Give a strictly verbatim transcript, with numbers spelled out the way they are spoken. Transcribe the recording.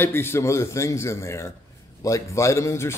Might be some other things in there, like vitamins or